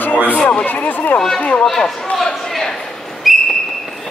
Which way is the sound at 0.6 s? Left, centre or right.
Left.